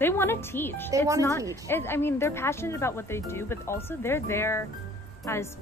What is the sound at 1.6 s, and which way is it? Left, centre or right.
Speech, centre.